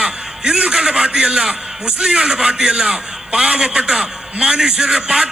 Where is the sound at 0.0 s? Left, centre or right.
Right.